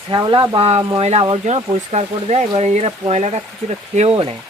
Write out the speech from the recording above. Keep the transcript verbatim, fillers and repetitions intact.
শ্যাওলা বা ময়লা আবর্জনা পরিষ্কার করে দেয়। এবার এরা ময়লাটা কিছুটা খেয়েও নেয়।